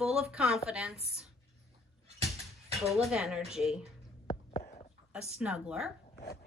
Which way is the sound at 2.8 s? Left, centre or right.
Centre.